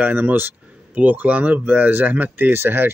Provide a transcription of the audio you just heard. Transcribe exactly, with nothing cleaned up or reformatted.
Yayınımız bloklanıb və zəhmət deyilsə hər.